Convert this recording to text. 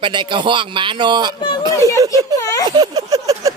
ปานใดก็ฮ้องหมาเนาะ